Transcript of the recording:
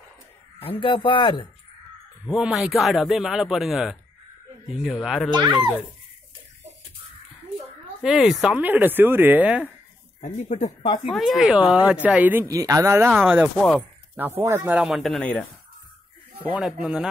அங்க பார். ஓ my God, அப்படியே மேலே பாருங்க, இங்க வேற லெவலில் இருக்காரு. ஏய் செம்மையா செவுரு. தண்ணி பட்டு. ஐயோ சே, இது அதனால தான் அதை நான் ஃபோன் எடுத்துன்னு வராம வந்துட்டேன்னு நினைக்கிறேன். ஃபோன் எடுத்துன்னு வந்தேன்னா.